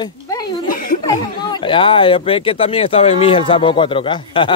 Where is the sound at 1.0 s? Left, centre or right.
Centre.